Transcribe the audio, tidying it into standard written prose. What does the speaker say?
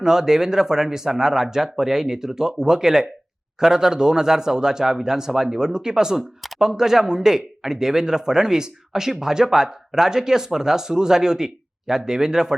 देवेंद्र फडणवीसांना राज्यात पर्यायी नेतृत्व उभं केलंय. खरं तर 2014च्या विधानसभा निवडणुकीपासून पंकजा मुंडे आणि देवेंद्र फडणवीस अशी भाजपात राजकीय स्पर्धा सुरू झाली होती. यात देवेंद्र